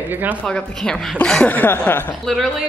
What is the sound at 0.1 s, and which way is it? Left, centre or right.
Speech, right.